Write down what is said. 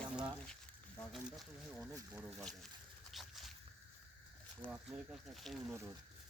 আমরা বাগানটা তো ভাই অনেক বড় বাগান। তো আপনার কাছে একটাই অনুরোধ।